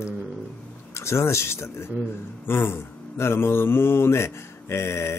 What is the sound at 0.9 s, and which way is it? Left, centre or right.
Speech, left.